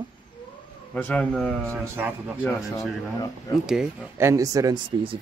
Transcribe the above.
Wij zijn Sinds zaterdag zijn we in Suriname. Ja. Oké. En is er een specifieke